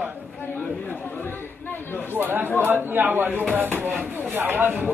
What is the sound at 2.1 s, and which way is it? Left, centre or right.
Speech, right.